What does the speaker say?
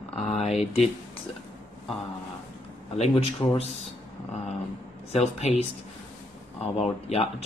I did a language course, self-paced, about